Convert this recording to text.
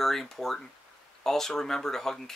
Very important. Also remember to hug and